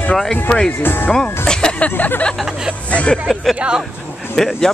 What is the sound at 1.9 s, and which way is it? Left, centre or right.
Speech, left.